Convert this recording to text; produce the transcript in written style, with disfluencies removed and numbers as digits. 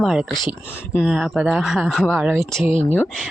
വാഴക്കൃഷി. അപ്പോൾ അതാ വാഴ വെച്ച് കഴിഞ്ഞു.